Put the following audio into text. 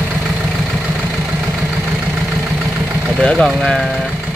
Bữa còn.